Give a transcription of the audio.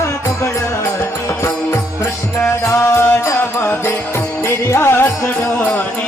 गवळणी, कृष्ण राजा माझे निर्यासनानी.